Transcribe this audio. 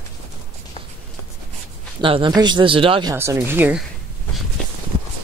Now, I'm pretty sure there's a doghouse under here.